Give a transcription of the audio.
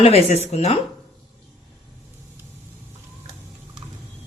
వేసేసుకుందాం.